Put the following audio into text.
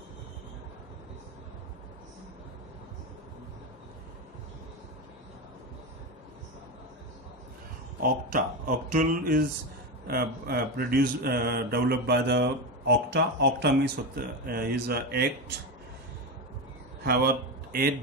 Octal is developed by the Octa. Octa means is a 8, have a 8.